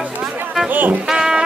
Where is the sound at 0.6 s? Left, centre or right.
Right.